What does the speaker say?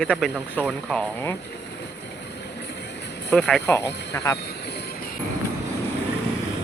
ก็จะเป็นตรงโซนของ โซนขายของนะครับ